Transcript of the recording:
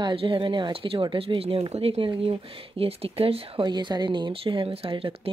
आज जो है मैंने आज के जो ऑर्डर्स भेजने हैं उनको देखने लगी हूँ। ये स्टिकर्स और ये सारे नेम्स जो हैं वो सारे रखते हैं।